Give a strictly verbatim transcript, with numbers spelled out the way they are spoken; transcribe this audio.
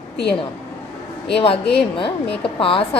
තියෙනවා. ඒ වගේම මේක පාසල්.